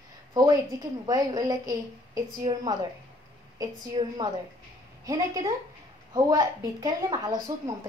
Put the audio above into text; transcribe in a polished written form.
فهو يديك الموبايل ويقول لك إيه؟ It's your mother، it's your mother. هنا كده هو بيتكلم على صوت مامتك.